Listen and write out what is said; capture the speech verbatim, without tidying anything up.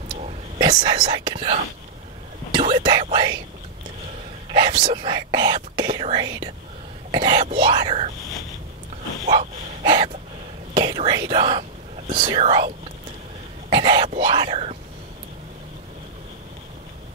It says I can um, do it that way. Have some, have Gatorade and have water. Well, have Gatorade um, zero and have water.